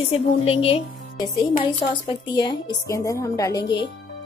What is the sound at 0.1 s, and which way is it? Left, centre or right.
A woman's voice, left.